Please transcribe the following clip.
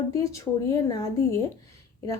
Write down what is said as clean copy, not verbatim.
দিয়ে ছড়িয়ে না দিয়ে।